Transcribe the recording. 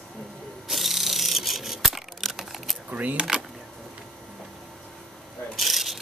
Green.